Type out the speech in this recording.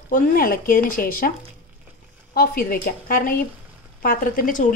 ഒന്ന് ഇളക്കിയതിന് ശേഷം ഓഫ് ചെയ്ത് വെക്കാം. കാരണം ഈ പാത്രത്തിന്റെ ചൂടിൽ